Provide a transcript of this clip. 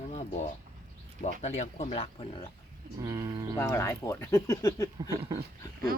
มาบอก บอกแต่เรื่องความรักเพิ่นนั่นล่ะ ผู้บ่าวหลายโพด เอ้า